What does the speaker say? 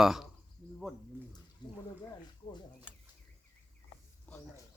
มันวนอยู่นี่